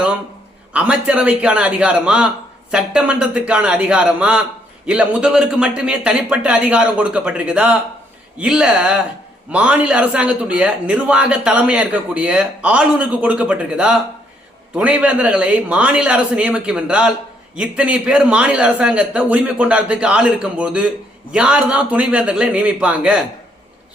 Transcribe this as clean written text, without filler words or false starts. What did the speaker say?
அமைச்சரவைக்கான அதிகாரமா, சட்டமன்றத்துக்கான அதிகாரமா, இல்ல முதல்வருக்கு மட்டுமே தனிப்பட்ட அதிகாரம் கொடுக்கப்பட்டிருக்குதா, இல்ல மாநில அரசாங்கத்துடைய நிர்வாக தலைமையா இருக்கக்கூடிய ஆளுநருக்கு கொடுக்கப்பட்டிருக்குதா? துணைவேந்தர்களை மாநில அரசு நியமிக்கும் என்றால் இத்தனை பேர் மாநில அரசாங்கத்தை உரிமை கொண்டாடுறதுக்கு ஆள் இருக்கும்போது யார் தான் துணைவேந்தர்களை நியமிப்பாங்க?